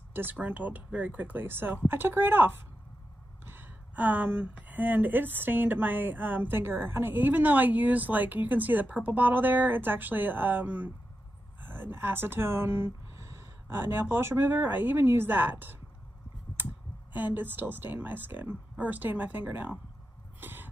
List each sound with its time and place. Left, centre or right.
0.1 s speech: right
17.1 s speech: right
20.3 s a sound: right